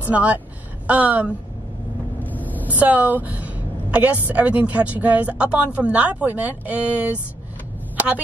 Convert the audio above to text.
It's not. So I guess everything to catch you guys up on from that appointment is happy.